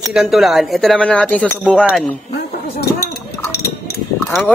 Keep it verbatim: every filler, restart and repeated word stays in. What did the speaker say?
Sinantulan, ito naman ang ating susubukan. Ang